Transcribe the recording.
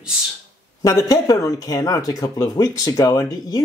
Now, the paper run came out a couple of weeks ago and it